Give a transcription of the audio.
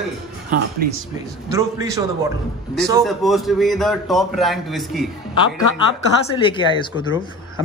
हाँ, please please Dhruv, please show the bottle. This is supposed to be the top ranked whiskey. आप कहाँ से लेके आए इसको ध्रुव?